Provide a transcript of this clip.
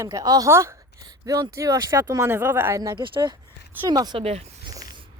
Oho, wyłączyła światło manewrowe, a jednak jeszcze trzyma sobie.